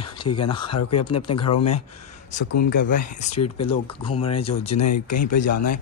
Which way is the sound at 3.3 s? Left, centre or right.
Left.